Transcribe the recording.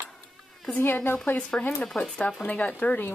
Because he had no place for him to put stuff when they got dirty.